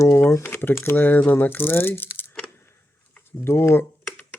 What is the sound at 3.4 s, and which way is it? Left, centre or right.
Speech, left.